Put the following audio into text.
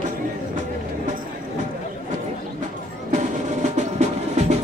(no speech)